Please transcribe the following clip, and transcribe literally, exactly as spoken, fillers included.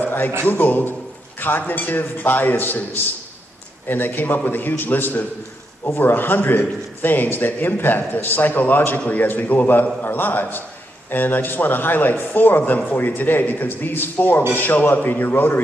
I Googled cognitive biases, and I came up with a huge list of over a hundred things that impact us psychologically as we go about our lives. And I just want to highlight four of them for you today because these four will show up in your Rotary.